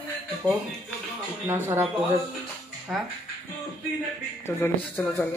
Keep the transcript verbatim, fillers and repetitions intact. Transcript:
देखो इतना सारा प्रोजेक्ट है, तो जल्दी से चलो जल्दी।